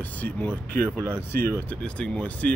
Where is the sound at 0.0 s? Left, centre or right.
Centre.